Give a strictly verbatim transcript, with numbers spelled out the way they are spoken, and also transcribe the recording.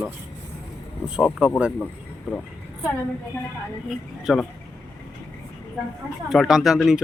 Soft কাপড় একদম পুরো। চলো, চল, টানতে টানতে নিয়ে।